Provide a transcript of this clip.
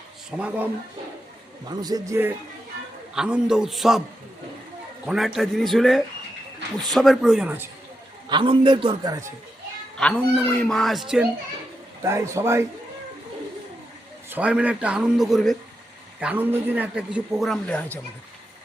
সমাগম, মানুষের যে আনন্দ উৎসব, কোনো একটা জিনিস হলে উৎসবের প্রয়োজন আছে, আনন্দের দরকার আছে। আনন্দময়ী মা আসছেন, তাই সবাই সবাই মিলে একটা আনন্দ করবে। এই আনন্দের জন্য একটা কিছু প্রোগ্রাম দেওয়া হয়েছে আমাদের।